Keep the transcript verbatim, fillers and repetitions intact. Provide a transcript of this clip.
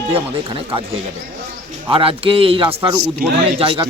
আমাদের এখানে কাজ হয়ে যাবে। আর আজকে এই রাস্তার উদ্বোধনের জায়গা।